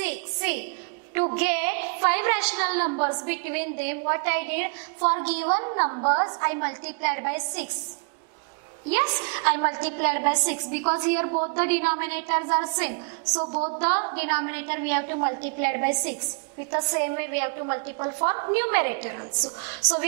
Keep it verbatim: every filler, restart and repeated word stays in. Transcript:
Six. See, to get five rational numbers between them, what I did, for given numbers I multiplied by six. Yes, I multiplied by six because here both the denominators are same. So both the denominator we have to multiply by six. With the same way we have to multiply for numerator also. So we